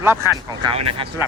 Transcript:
รอบคันของเขานะครับสำหรับ